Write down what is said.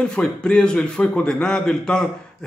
Ele foi preso, ele foi condenado, ele está